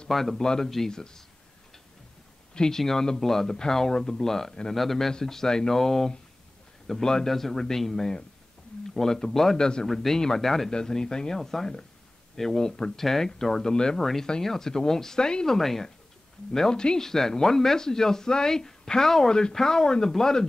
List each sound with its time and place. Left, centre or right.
0.1 s speech: centre
0.4 s speech: left
2.5 s speech: left
3.2 s speech: centre
7.2 s speech: centre
9.6 s speech: left
9.8 s speech: centre
10.9 s speech: left
13.6 s speech: left
13.9 s speech: centre
16.5 s speech: left
17.0 s speech: centre